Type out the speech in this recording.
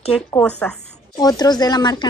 Qué cosas. Otros de la marca